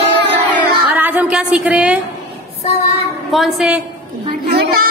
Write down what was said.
और आज हम क्या सीख रहे हैं? कौन से?